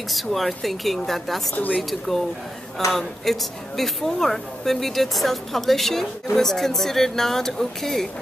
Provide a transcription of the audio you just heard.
Who are thinking that that's the way to go. It's before, when we did self-publishing, it was considered not okay.